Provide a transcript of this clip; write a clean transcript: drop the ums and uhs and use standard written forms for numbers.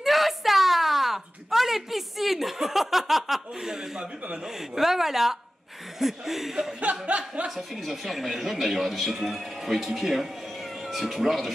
Nous ça! Oh les piscines! On vous avait pas vu, bah maintenant on voit. Bah voilà. Ça fait les affaires du maillot jaune d'ailleurs, de ses coéquipiers. Hein. C'est tout l'art de